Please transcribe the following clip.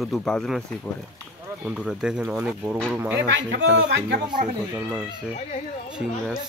শুধু বাজে মাছই পড়ে। বন্ধুরা দেখেন অনেক বড় বড় মাছ আছে এখানে, শোল মাছ আছে, গজাল মাছ আছে, শিং মাছ।